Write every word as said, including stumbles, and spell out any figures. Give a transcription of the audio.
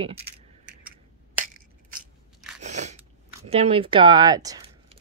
Then we've got